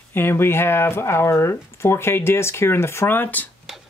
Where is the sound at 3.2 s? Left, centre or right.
Left.